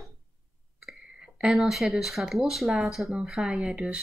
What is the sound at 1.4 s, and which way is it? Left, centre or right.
Speech, centre.